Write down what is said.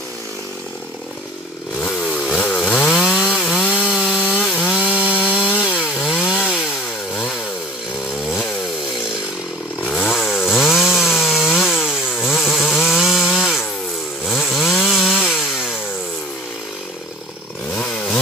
(no speech)